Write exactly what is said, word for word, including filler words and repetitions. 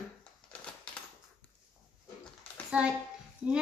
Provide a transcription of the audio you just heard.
So.